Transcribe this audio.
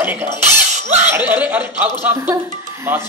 अरे अरे अरे ठाकुर साहब, बात।